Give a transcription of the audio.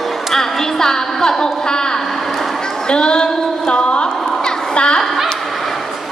อ่ะ G3 กอดอกค่ะ 1 2 3